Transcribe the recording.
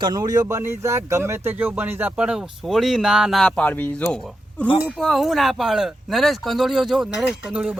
કનોડિયો બની જા, ગમે તે જેવો બની જા, પણ સોળી ના ના પાડવી જોવો. રૂપ હું ના પાડે. નરેશ કનોડિયો જો, નરેશ કનોડિયો.